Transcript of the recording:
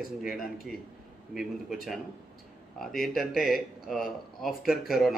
చేయడానికి మీ ముందుకు వచ్చాను. అదేంటంటే ఆఫ్టర్ కరోనా.